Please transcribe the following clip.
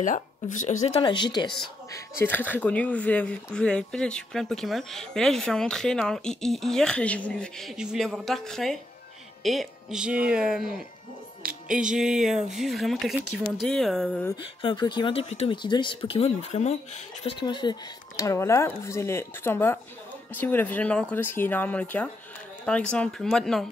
Là, vous êtes dans la GTS. C'est très très connu, vous avez peut-être eu plein de Pokémon. Mais là, je vais faire montrer. Hier, je voulais avoir Darkrai et j'ai vu vraiment quelqu'un qui vendait, enfin qui vendait plutôt, mais qui donnait ses Pokémon. Mais vraiment, je sais pas ce qu'il m'a fait. Alors là, vous allez tout en bas. Si vous l'avez jamais rencontré, ce qui est normalement le cas. Par exemple, moi, non.